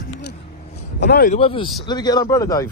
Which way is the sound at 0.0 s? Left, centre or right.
Left.